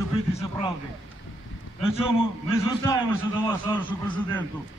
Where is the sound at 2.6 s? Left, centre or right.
Centre.